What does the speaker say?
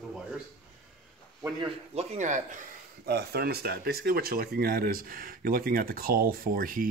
The wires. When you're looking at a thermostat, basically what you're looking at is you're looking at the call for heat.